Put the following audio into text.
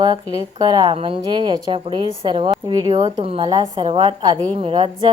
Click करा, म्हणजे याच्या पुढील सर्व व्हिडिओ तुम्हाला सर्वात आधी मिळत जातील.